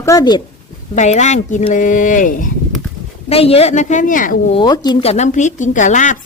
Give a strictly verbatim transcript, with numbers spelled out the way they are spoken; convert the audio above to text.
ก็เด็ดใบล่างกินเลย ได้เยอะนะคะเนี่ย โอ้โห กินกับน้ำพริกกินกับลาบ